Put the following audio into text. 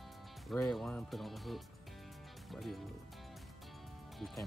Red worm put on the hook. But he a little, he came.